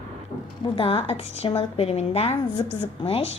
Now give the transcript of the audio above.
Bu da atıştırmalık bölümünden zıp zıpmış.